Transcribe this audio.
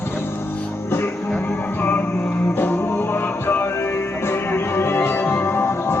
ยึดมั่นหัวใจ